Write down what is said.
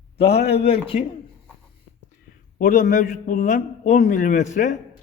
Daha evvelki orada mevcut bulunan 10 milimetre.